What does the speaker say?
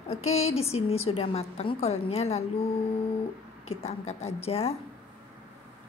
Oke, di sini sudah matang kolnya, lalu kita angkat aja.